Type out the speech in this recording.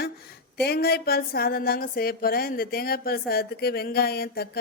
தேங்காய் பால் சாதம் தாங்க செய்ய போகிறேன். இந்த தேங்காய் பால் சாதத்துக்கு வெங்காயம், தக்காளி.